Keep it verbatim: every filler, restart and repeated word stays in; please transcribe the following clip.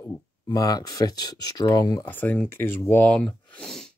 Mark Fit Strong, I think, is one.